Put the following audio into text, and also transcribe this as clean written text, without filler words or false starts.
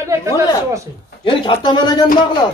Endi kattaman ekan nima qiladi?